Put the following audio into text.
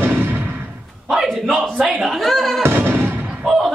I did not say that! Oh,